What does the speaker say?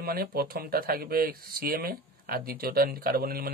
মানে প্রথমটা থাকবে সিএমএ আর দ্বিতীয়টা কার্বনিল মানে।